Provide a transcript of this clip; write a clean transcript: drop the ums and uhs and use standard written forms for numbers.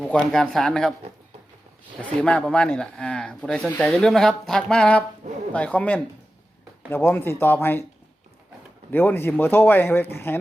อุปกรณ์การสานนะครับ จะซื้อมาประมาณนี้แหละผู้ใดสนใจอย่าลืมนะครับ ทักมานะครับใต้คอมเมนต์ เดี๋ยวผมสิตอบให้ เดี๋ยวผมสิเบอร์โทรไว้ให้